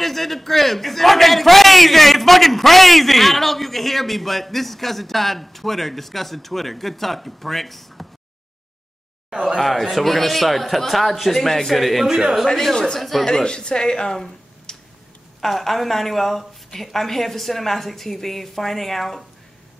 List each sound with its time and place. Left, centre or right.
0.0 s a man's voice: centre
9.6 s a man's voice: centre
12.1 s speech: centre
12.7 s a woman's voice: centre
14.1 s a sound: centre
15.4 s a man's voice: centre